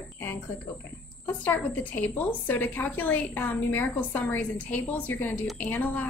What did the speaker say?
And click open. Let's start with the tables. So to calculate numerical summaries and tables, you're going to do analyze.